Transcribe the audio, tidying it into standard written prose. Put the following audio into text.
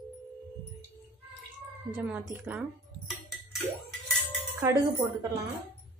கொஞ்சம் மாற்றிக்கலாம். கடுகு போட்டுக்கலாம்.